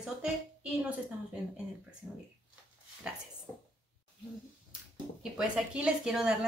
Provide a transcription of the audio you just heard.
Besote y nos estamos viendo en el próximo video. Gracias. Y pues aquí les quiero dar